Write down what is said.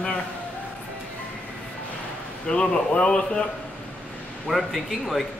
There. Get a little bit of oil with it. What I'm thinking,